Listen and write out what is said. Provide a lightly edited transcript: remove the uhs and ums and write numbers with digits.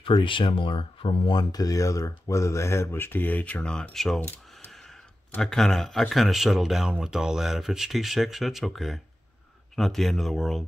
Pretty similar from one to the other, whether the head was T8 or not. So I kind of settled down with all that. If it's T6, that's okay. It's not the end of the world.